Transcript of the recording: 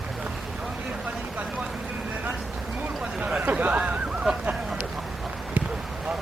조항길에 빠지니까 좋아 죽는데 난 구멍으로 빠져나가네. 야.